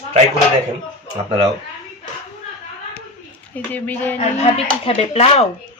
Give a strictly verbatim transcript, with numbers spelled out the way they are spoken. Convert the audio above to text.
Try করে দেখেন আপনারাও। এই যে বিরিয়ানি। আর ভাবি কি খাবে? পোলাও।